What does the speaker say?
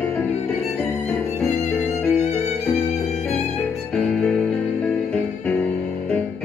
(no speech)